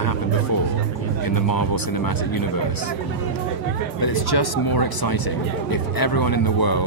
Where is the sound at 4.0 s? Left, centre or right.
Left.